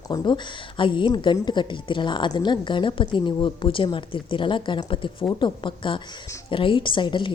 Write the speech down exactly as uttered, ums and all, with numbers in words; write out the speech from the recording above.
ಕೊಂಡು ಆ ಏನು ಗಂಟು ಕಟ್ಟಿರ್ತೀರಲ್ಲ, ಅದನ್ನು ಗಣಪತಿ ನೀವು ಪೂಜೆ ಮಾಡ್ತಿರ್ತೀರಲ್ಲ, ಗಣಪತಿ ಫೋಟೋ ಪಕ್ಕ ರೈಟ್ ಸೈಡಲ್ಲಿ.